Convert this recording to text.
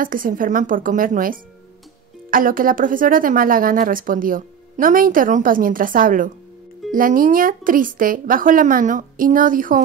Que se enferman por comer nuez? A lo que la profesora de mala gana respondió: No me interrumpas mientras hablo. La niña, triste, bajó la mano y no dijo.